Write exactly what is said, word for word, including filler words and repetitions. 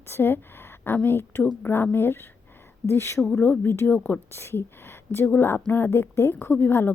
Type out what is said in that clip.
হচ্ছে আমি একটু গ্রামের দৃশ্যগুলো ভিডিও করছি, যেগুলো আপনারা দেখতে খুবই ভালো।